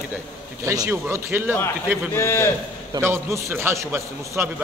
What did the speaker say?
كده تتحشي وبعود خله وتتقفل من قدام. تاخد نص الحشو بس، نصها بيبقى.